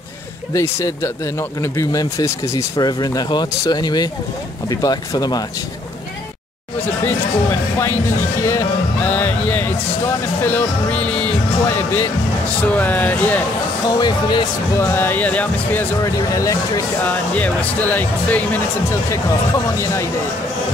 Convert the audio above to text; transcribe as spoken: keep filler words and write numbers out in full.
They said that they're not gonna boo Memphis 'cause he's forever in their hearts. So anyway, I'll be back for the match. It was a bitch, but we're finally here. Uh, yeah, it's starting to fill up really quite a bit. So uh, yeah, can't wait for this. But uh, yeah, the atmosphere is already electric, and yeah, we're still like thirty minutes until kickoff. Come on, United.